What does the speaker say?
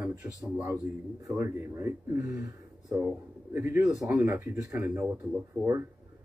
It's just some lousy filler game, right? Mm-hmm. So if you do this long enough, you just kind of know what to look for.